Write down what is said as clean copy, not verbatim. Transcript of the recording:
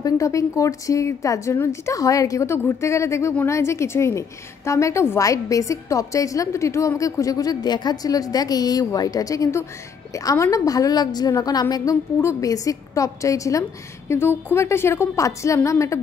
Shopping topping করছি, তার জন্য যেটা হয় আর কি, কোথাও ঘুরতে গেলে দেখবে মনে হয় যে কিছুই নেই। তো আমি একটা white basic top চাইছিলাম, তো টিটু আমাকে খুঁজে খুঁজে দেখাচ্ছিলো যে দেখ এই এই হোয়াইট আছে, কিন্তু আমার না ভালো লাগছিল না, কারণ আমি একদম পুরো বেসিক টপ চাইছিলাম, কিন্তু খুব একটা সেরকম পাচ্ছিলাম না। আমি একটা